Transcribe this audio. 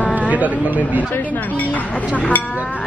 Kita, tikman mo yung beef. Chicken feet at saka